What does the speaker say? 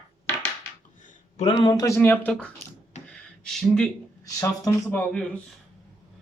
Buranın montajını yaptık. Şimdi şaftımızı bağlıyoruz.